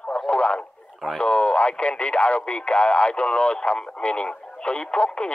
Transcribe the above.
Quran. Right. So I can read Arabic. I don't know some meaning. So you talk to